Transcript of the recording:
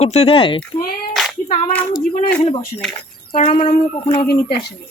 করতে দেয়? হ্যাঁ, কিন্তু আমার আম্মু জীবনে এখানে বসে নাই, কারণ আমার আম্মু কখনো আমাকে নিতে আসেনি।